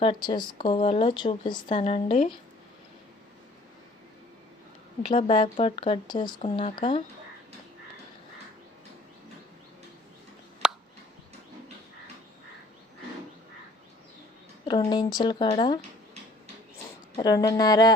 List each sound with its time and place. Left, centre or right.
0.0 s speech: left
5.0 s speech: left
10.6 s a sound: centre
14.7 s speech: centre
17.2 s speech: centre